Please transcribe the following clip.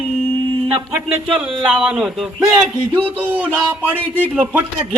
નફટને ચો લાવવાનો હતો? મેં કીધું તું, ના પાડી હતી કે લફટ.